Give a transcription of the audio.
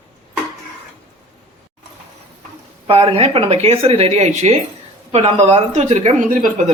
பாருங்க, இப்போ நம்ம கேசரி ரெடி ஆயிடுச்சு. இப்போ நம்ம வறுத்து வச்சிருக்க முந்திரி பருப்பு.